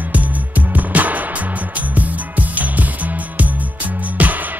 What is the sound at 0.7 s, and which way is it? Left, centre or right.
Music, right.